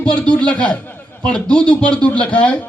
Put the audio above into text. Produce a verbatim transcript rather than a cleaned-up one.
ઉપર દૂધ લખાય, પણ દૂધ ઉપર દૂધ લખાય.